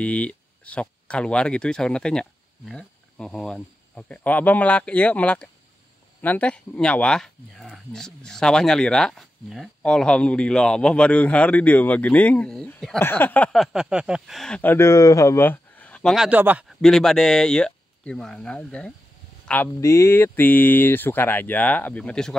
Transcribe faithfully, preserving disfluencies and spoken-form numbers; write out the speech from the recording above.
Sok keluar gitu saurna teh nya. Ya. Mohon. Oke. Oh, Abah melak ieu, melak nanti nyawah, Ya, ya, ya. Sawah nyalira. Ya. Alhamdulillah, Abah bareunghar di dieu mah geuning. Aduh, Abah. Mangga atuh, Abah, bilih bade ieu. Di mana teh? Abdi ti Sukaraja, abdi mah ti.